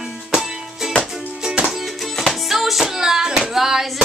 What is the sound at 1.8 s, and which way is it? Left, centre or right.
Music, centre.